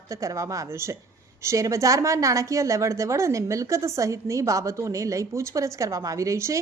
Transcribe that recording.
કરવામાં આવ્યો છે. શેરબજારમાં નાણાકીય લેવડદેવડ અને મિલકત સહિતની બાબતોને લઈ પૂછપરછ કરવામાં આવી રહી છે.